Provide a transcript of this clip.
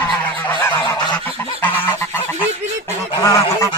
Pili, pili, pili, pili, pili.